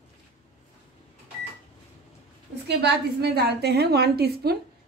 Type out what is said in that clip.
उसके बाद इसमें डालते हैं 1 टीस्पून।